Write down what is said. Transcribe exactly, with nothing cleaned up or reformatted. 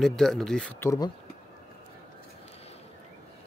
نبدأ نضيف التربة.